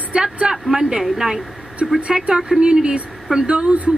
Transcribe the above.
Stepped up Monday night to protect our communities from those who